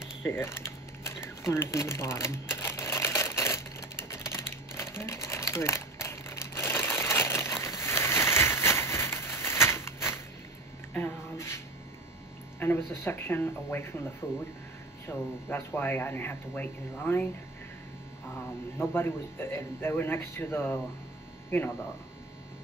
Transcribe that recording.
See it. One is in the bottom. Okay, good. And it was a section away from the food, so that's why I didn't have to wait in line. Nobody was, they were next to the, you know, the